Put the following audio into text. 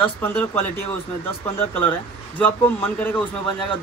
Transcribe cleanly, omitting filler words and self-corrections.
10-15 quality है उसमें, 10-15 colour है, जो आपको मन करेगा उसमें बन जाएगा।